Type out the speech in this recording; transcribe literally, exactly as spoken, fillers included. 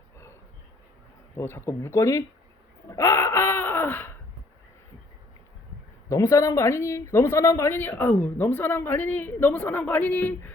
너 자꾸 물 거니? 아, 아! 너무 싸나운 거 아니니? 너무 싸나운 거 아니니? 아우, 너무 싸나운 거 아니니? 너무 싸나운 거 아니니?